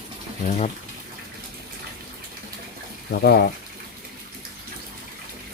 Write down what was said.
นะครับ แล้วก็